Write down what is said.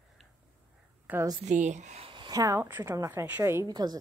Because the pouch, which I'm not going to show you because